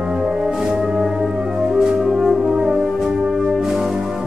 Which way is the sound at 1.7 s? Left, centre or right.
Centre.